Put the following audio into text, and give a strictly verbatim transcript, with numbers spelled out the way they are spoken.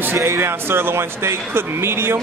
See eight ounce sirloin steak cooked medium.